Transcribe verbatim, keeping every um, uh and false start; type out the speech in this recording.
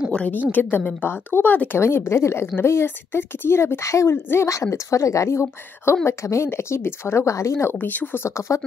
قريبين جدا من بعض. وبعض كمان البلاد الأجنبية ستات كتيرة بتحاول زي ما إحنا بنتفرج عليهم، هم كمان أكيد بيتفرجوا علينا وبيشوفوا ثقافاتنا.